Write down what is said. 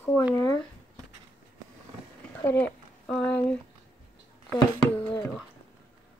Corner, put it on the glue.